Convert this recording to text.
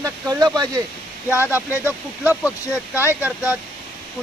कळलं पाहिजे की आज आपल्या इथं कुठला पक्ष काय करतात.